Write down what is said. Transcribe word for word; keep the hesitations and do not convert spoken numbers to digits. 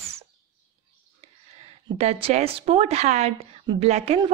The chessboard had black and